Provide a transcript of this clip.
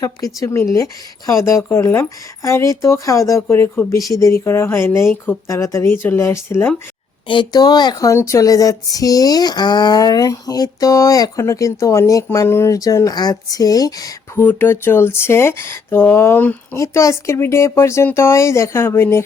সব কিছু মিলিয়ে খাওয়া দাওয়া করলাম। আর এই তো খাওয়া দাওয়া করে খুব বেশি দেরি করা হয় নাই, খুব তাড়াতাড়ি চলে আসছিলাম। এই তো এখন চলে যাচ্ছি। আর এই তো এখনো কিন্তু অনেক মানুষজন আছে, ভোটও চলছে। তো এই তো আজকের ভিডিও পর্যন্তই, দেখা হবে নেক্সট।